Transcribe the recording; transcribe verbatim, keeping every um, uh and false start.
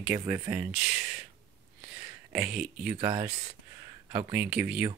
Get revenge. I hate you guys. I'm gonna give you.